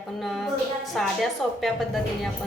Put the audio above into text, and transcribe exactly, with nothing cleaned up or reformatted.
आपण साध्या सोप्या पद्धतीने आपण.